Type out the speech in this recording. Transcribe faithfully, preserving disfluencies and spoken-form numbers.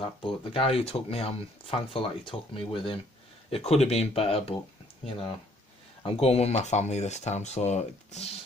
That. But the guy who took me, I'm thankful that he took me with him. It could have been better, but you know, I'm going with my family this time, so it's.